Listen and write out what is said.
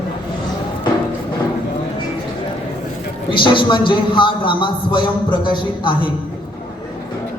विशेष म्हणजे हा ड्रामा स्वयंप्रकाशित आहे.